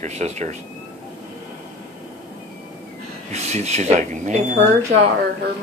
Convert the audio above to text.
Your sisters. You see, she's like, man. If her jaw or her